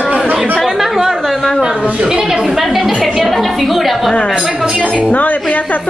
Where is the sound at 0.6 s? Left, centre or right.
Centre.